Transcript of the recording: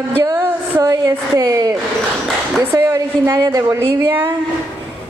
Yo soy originaria de Bolivia.